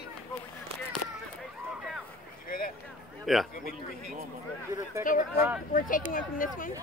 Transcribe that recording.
Yeah. So we're taking one from this one?